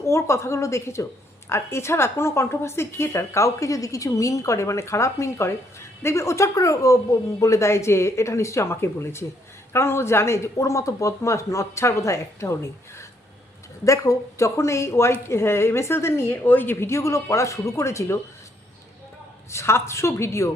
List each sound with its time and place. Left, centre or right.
0.0 s a woman's voice: left
13.8 s a woman's voice: left
19.5 s a woman's voice: left